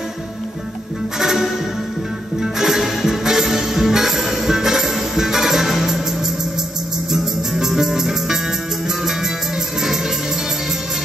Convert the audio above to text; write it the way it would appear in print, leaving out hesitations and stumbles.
(no speech)